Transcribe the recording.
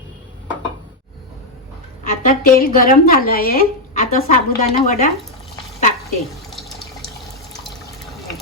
आता तेल गरम झालं आहे. आता साबुदाणा वडा टाकते.